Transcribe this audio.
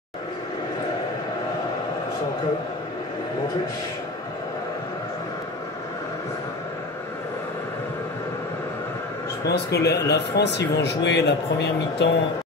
Soko, Modric. Je pense que la France, ils vont jouer la première mi-temps.